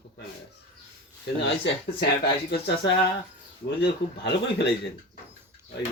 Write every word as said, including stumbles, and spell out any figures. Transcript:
খুব প্রাণের গাছ। সেদিন আইসে স্যারটা আসি করছে, চাচা বলছে খুব ভালো করে ফেলাইছেন। ওই।